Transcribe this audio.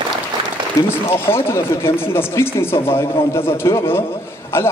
Wir müssen auch heute dafür kämpfen, dass Kriegsdienstverweigerer und Deserteure alle